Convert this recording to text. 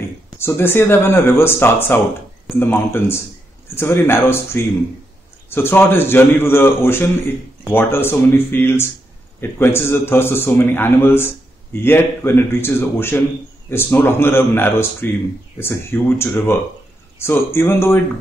So they say that when a river starts out in the mountains, it's a very narrow stream. So throughout its journey to the ocean, it waters so many fields, it quenches the thirst of so many animals. Yet when it reaches the ocean, it's no longer a narrow stream, it's a huge river. So even though it